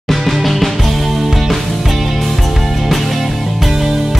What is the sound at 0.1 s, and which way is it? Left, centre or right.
Music, centre.